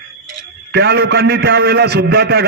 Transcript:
त्या लोकांनी त्यावेळेला सुद्धा त्या.